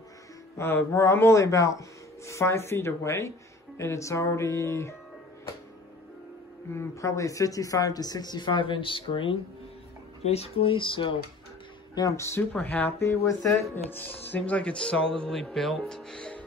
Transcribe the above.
Where I'm only about 5 feet away, and it's already probably a 55 to 65 inch screen, basically. So yeah, I'm super happy with it. It seems like it's solidly built.